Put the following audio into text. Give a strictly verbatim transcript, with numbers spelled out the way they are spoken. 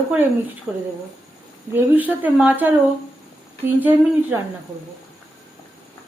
করে মিক্সড করে দেবো। গ্রেভির সাথে মাছ আরও তিন চার মিনিট রান্না করব।